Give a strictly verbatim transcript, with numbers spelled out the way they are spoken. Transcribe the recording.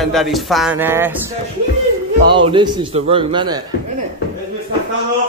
Granddaddy's fan ass. Oh, this is the room, isn't it? Isn't it?